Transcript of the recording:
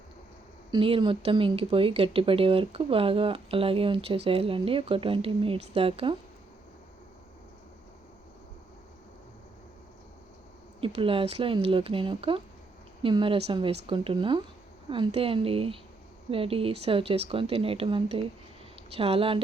నీరు మొత్తం ఇంకిపోయి గట్టిపడే వరకు బాగా అలాగే ఉంచేసేయాలండి ఒక 20 మినిట్స్ దాకా. ఇప్పుడు లాస్ట్లో ఇందులోకి నేను ఒక నిమ్మరసం వేసుకుంటున్నా. అంతే అండి, రెడీ. సర్వ్ చేసుకొని తినేయటం అంతే. చాలా అంటే.